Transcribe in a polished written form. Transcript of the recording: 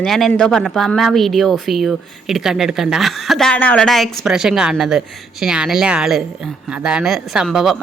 ഞാൻ എന്തോ പറഞ്ഞപ്പോൾ അമ്മ ആ വീഡിയോ ഓഫ് ചെയ്യൂ, എടുക്കണ്ട എടുക്കണ്ട, അതാണ് അവളുടെ ആ എക്സ്പ്രഷൻ കാണുന്നത്. പക്ഷെ ഞാനല്ലേ ആള്, അതാണ് സംഭവം.